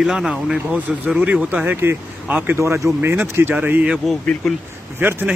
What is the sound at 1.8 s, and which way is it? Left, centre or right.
Speech, right.